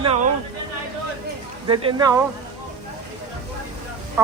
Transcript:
Na oh. Dead end na oh.